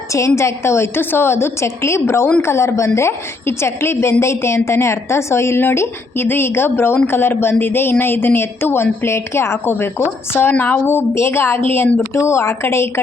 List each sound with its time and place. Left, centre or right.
0.1 s a woman's voice: left
10.5 s a woman's voice: left